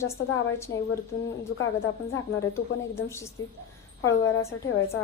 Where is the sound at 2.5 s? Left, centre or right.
Centre.